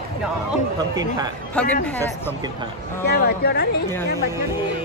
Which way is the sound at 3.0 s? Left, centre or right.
Left.